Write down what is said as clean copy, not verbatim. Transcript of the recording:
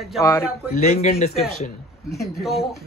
और link in description. तो।